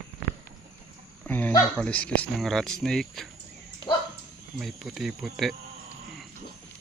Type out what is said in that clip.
Ayan yung kaliskis ng rat snake. May puti-puti.